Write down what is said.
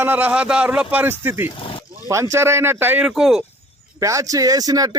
రహదారుల పరిస్థితి. పంచర్ అయిన టైర్కు ప్యాచ్ వేసినట్టు.